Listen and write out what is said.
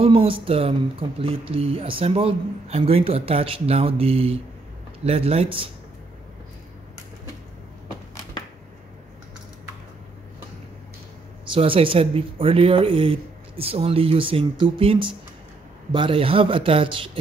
Almost completely assembled. I'm going to attach now the LED lights. So as I said earlier, it is only using 2 pins, but I have attached